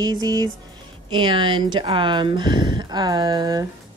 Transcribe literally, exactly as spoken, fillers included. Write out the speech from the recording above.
Daisies and um, uh,